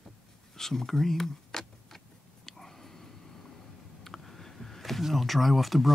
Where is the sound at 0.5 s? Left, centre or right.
Centre.